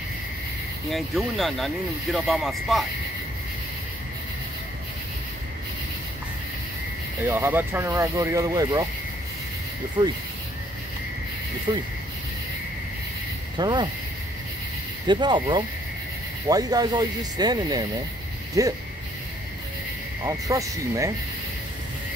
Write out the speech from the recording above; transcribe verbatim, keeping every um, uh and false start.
He ain't doing nothing. I need him to get up on my spot. Hey, yo, how about turning around and go the other way, bro? You're free. You're free. Turn around. Dip out, bro. Why you guys always just standing there, man? Dip. I don't trust you, man.